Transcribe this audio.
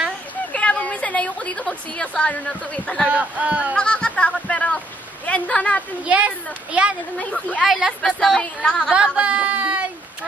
Kaya pag minsan ayoko dito magsiya sa ano na to eh talaga. Oo. Nakakatakot pero i-end na natin. Yes! Ayan, ito na yung CR. Last na to. Basta may nakakatakot. Bye-bye!